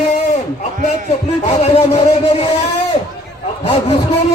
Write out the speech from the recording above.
आपल्या चपलीच्या आपला मारेकरी आहे हा घुसखोरी.